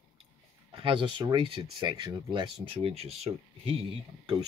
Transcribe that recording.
has a serrated section of less than 2 inches, so he goes